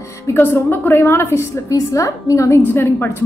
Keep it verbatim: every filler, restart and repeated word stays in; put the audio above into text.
Because ரொம்ப குறைவான fees ஃபீஸில் நீங்கள் வந்து இன்ஜினியரிங் படிச்சு.